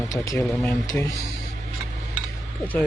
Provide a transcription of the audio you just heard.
Takie elementy. Tutaj.